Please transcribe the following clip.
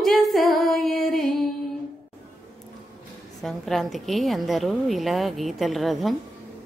సాయరే. సంక్రాంతికి అందరూ ఇలా గీతల రథం.